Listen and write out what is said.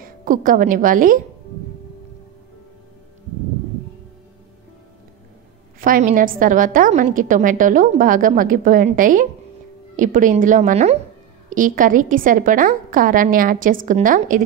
Cook అవ్వనివ్వాలి. 5 minutes తర్వాత మనకి టొమాటోలు బాగా మగ్గిపోయి ఉంటాయి. ఇప్పుడు ఇందులో మనం ఈ కర్రీకి సరిపడా కారాన్ని యాడ్ చేసుకుందాం. ఇది